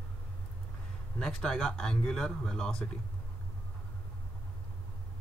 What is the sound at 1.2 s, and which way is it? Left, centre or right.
Speech, centre.